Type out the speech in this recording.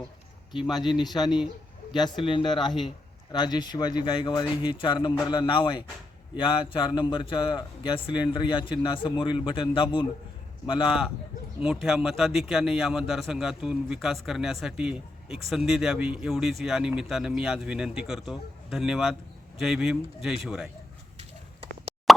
की माझी निशाणी गॅस सिलेंडर आहे. राजेश शिवाजी गायकवाड हे 4 नंबरला नाव आहे. या 4 नंबरच्या गॅस सिलेंडर या चिन्हासमोरील बटन दाबून मला मोठ्या मताधिक्याने या मतदारसंघातून विकास करण्यासाठी एक संधी द्यावी, एवढीच या निमित्तानं मी आज विनंती करतो. धन्यवाद. जय भीम, जय शिवराय.